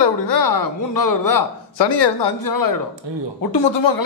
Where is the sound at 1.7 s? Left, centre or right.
Left.